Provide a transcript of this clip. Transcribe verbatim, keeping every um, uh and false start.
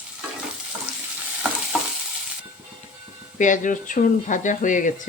পেঁয়াজ রসুন ভাজা হয়ে গেছে।